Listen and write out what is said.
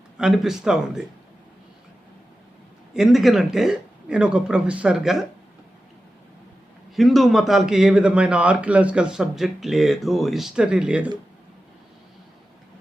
అనిపిస్తూ ఉంది. ఎందుకనంటే నేను ఒక ప్రొఫెసర్గా హిందూ మతాలకి ఏ విధమైన ఆర్కియలాజికల్ సబ్జెక్ట్ లేదు, హిస్టరీ లేదు.